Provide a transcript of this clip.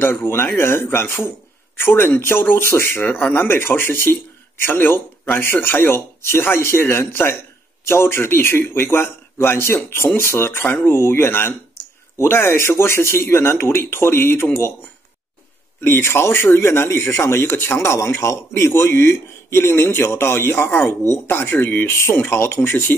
的汝南人阮父出任胶州刺史，而南北朝时期，陈留、阮氏还有其他一些人在交趾地区为官，阮姓从此传入越南。五代十国时期，越南独立，脱离中国。李朝是越南历史上的一个强大王朝，立国于1009到1225，大致与宋朝同时期。